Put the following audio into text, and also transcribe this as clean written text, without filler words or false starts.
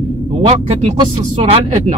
هو كتنقص السرعة الأدنى.